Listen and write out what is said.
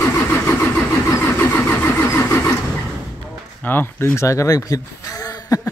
เอาดึงสายกระเร่งผิด